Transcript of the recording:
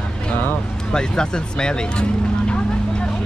Oh, but it doesn't smell it.